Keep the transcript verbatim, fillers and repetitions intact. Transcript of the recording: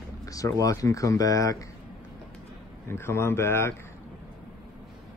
Start walking, come back, and come on back.